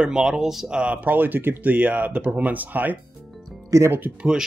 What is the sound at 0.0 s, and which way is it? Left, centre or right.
Speech, centre.